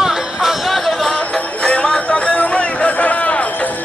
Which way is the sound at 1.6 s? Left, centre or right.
Left.